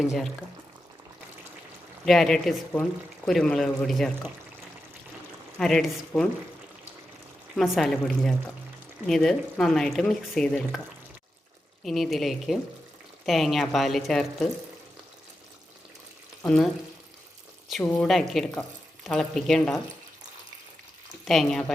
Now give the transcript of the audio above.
ചേർക്കാം. ഒരു അര ടീസ്പൂൺ കുരുമുളക് പൊടി ചേർക്കാം. അര ടീസ്പൂൺ മസാലപ്പൊടി ചേർക്കാം. ഇനി ഇത് നന്നായിട്ട് മിക്സ് ചെയ്തെടുക്കാം. ഇനി ഇതിലേക്ക് തേങ്ങാപ്പാൽ ചേർത്ത് ഒന്ന് ചൂടാക്കിയെടുക്കാം. തിളപ്പിക്കേണ്ട. തേങ്ങാപ്പാൽ.